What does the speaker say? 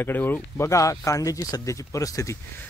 वळू. बघा कांद्याची सध्याची परिस्थिती.